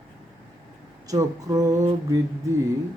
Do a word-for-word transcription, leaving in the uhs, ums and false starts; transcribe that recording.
চক্রবৃদ্ধি।